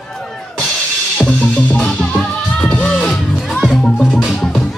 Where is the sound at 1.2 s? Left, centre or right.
Centre.